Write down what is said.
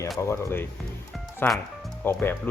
เขาก็เลย สร้างออกแบบ